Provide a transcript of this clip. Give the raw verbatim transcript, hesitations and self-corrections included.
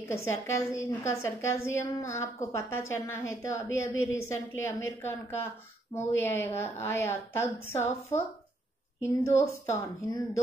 एक सरकाज इनका सरकाजियम आपको पता चलना है तो अभी अभी रिसेंटली आमिर खान का मूवी आएगा आया थग्स ऑफ हिंदुस्तान। हिंदू।